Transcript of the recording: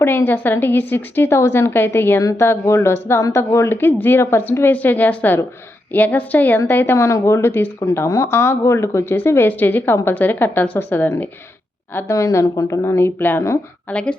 ఇప్పుడు ఏం చేస్తారంటే ఈ 60,000కి అయితే ఎంత గోల్డ్ వస్తుందో అంత గోల్డ్కి 0% వేస్టేజ్ చేస్తారు. ఎక్స్ట్రా ఎంత అయితే మనం గోల్డ్ తీసుకుంటామో ఆ గోల్డ్కి వచ్చేసి వేస్టేజ్ కంపల్సరీ కట్టాల్సి వస్తుందండి. అర్థమైంది అనుకుంటున్నాను ఈ ప్లాను. అలాగే.